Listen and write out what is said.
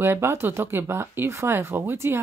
We're about to talk about Ifeanyi for wetin.